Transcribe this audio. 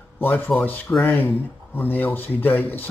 Wi-Fi screen on the LCD.